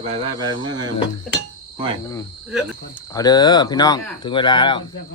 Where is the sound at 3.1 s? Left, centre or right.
Centre.